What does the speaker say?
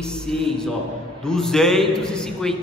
Ó, 250.